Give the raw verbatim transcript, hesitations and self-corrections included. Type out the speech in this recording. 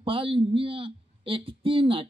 Πάλι μία εκτίναξη.